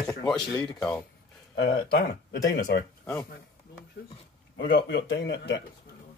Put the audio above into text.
What's your leader called? Diana. Dana, sorry. Oh. We got Dana.